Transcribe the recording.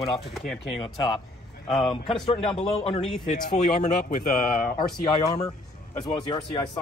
Went off to the Cam King up top. Kind of starting down below, underneath, it's fully armored up with RCI armor, as well as the RCI.